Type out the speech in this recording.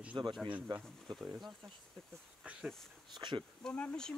Zobacz, Milenka, co to jest? No, chciałam się spytać. Skrzyp. Skrzyp. Bo mamy.